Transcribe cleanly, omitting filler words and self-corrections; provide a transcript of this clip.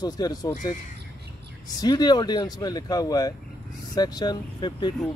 उसके resources. CDA ordinance में लिखा हुआ है सेक्शन 52।